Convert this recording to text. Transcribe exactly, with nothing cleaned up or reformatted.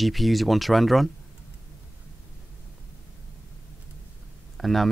G P Us you want to render on. And now